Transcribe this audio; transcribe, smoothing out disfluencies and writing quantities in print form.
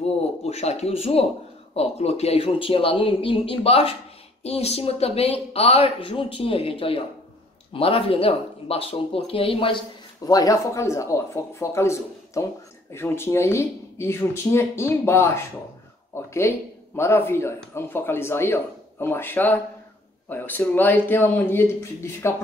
Vou puxar aqui o zoom, ó. Coloquei a juntinha lá embaixo e em cima também a juntinha, gente, aí, ó. Maravilha, né? Ó, embaçou um pouquinho aí, mas vai já focalizar, ó, focalizou. Então, juntinha aí e juntinha embaixo, ó. Ok? Maravilha, ó. Vamos focalizar aí, ó. Vamos achar. Olha, o celular ele tem uma mania de ficar